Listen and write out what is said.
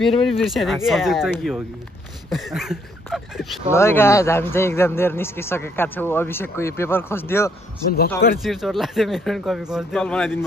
मेरो पनि बिर्सेँ कि। सब्जेक्ट चाहिँ के हो कि? ल गाइस, हामी चाहिँ एक्जाम दिएर निस्किसकेका छौँ। अभिषेकको यो पेपर खोजिदियो, मैले भर्खर चिर चोर्ला थियो, मेरो पनि कपी खोजिदियो। बनाइदिनु।